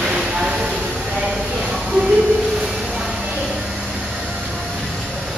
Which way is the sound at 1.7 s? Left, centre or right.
Centre.